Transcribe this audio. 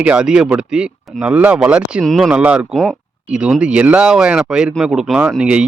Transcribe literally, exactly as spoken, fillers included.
அதிகப்படுத்தி நல்லா வளர்ச்சி இன்னும் நல்லா இருக்கும். இது வந்து எல்லா வகையான பயிருக்குமே கொடுக்கலாம். நீங்கள்.